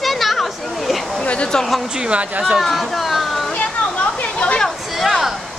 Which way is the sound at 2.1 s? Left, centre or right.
Right.